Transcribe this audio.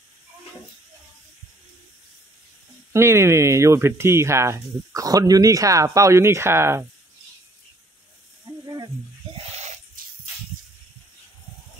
นี่นี่นี่โยนผิดที่ค่ะ คนอยู่นี่ค่ะ เป้าอยู่นี่ค่ะ